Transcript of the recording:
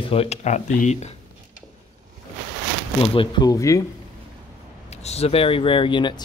Look at the lovely pool view. This is a very rare unit.